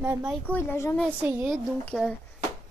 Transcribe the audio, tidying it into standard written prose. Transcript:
Mais Maiko, il a jamais essayé, donc.